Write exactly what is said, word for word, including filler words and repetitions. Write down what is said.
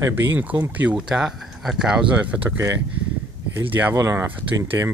Ebbe incompiuta a causa del fatto che il diavolo non ha fatto in tempo.